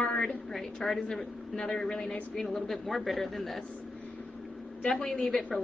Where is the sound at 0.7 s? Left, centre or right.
Centre.